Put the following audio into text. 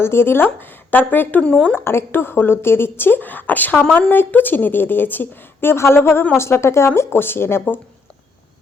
দিয়ে দিলাম। তারপরে একটু নুন আর একটু হলুদ দিয়ে দিচ্ছি, আর সামান্য একটু চিনি দিয়ে দিয়েছি। দিয়ে ভালোভাবে মশলাটাকে আমি কষিয়ে নেব।